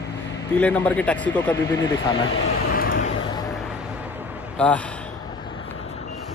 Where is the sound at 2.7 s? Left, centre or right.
Left.